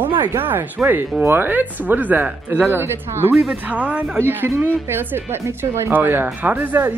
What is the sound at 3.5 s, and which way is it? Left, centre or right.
Speech, right.